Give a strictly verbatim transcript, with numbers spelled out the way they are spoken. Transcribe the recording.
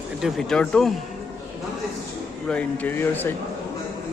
এইটো ভিতৰটো পূৰা interior side.